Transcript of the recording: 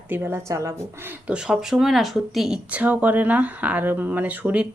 রাত্রিবেলা চালাবো। তো সব সময় না সত্যি ইচ্ছাও করে না, আর মানে শরীর।